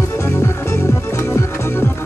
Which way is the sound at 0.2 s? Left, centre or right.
Left.